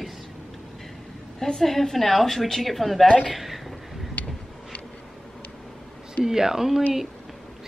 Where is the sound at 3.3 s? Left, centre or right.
Centre.